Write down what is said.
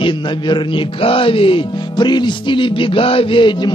И наверняка ведь прельстили бега ведьм.